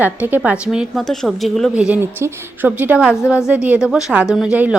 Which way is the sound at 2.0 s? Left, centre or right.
Right.